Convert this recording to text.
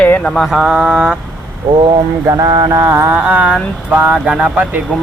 నమః. ఓం గణానాం త్వా గణపతిగుం.